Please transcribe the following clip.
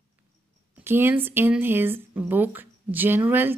Keynes in his book General